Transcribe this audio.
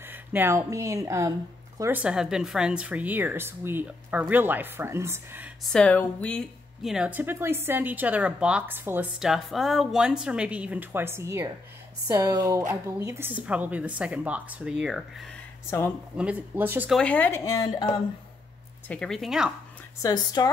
Now, me and Klarissa have been friends for years. We are real life friends. So we, you know, typically send each other a box full of stuff once or maybe even twice a year. So I believe this is probably the second box for the year. So let's just go ahead and take everything out. So